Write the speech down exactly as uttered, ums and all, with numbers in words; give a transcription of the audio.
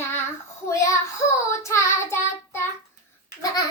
야호야호 찾았다.